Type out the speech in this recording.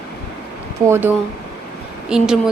போதும். இன்று.